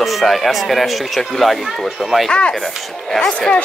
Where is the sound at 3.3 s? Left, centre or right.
Left.